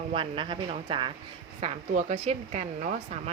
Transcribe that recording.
างวัลนะคะ พี่น้องจ๋าสามตัวก็เช่นกันเนาะสามารถ